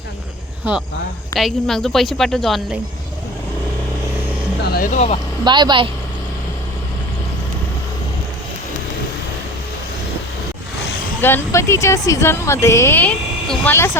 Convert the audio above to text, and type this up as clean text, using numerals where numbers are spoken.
हो, काय घेऊन मागतो, पैसे पाठवतो ऑनलाईन. चला, येतो बाबा. Bye bye. गणपतीच्या सीझनमध्ये तुम्हाला.